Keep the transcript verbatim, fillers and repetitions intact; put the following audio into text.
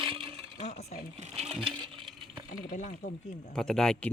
เอาเอาใส่นี่ อันนี้ก็ไปล่างต้มจิ้มกัน พอจะได้กิน